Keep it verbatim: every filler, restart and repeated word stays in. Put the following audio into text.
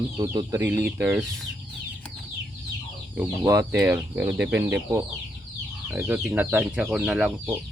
two to three liters of water. Pero depende po. Ito, tinatansya ko na lang po.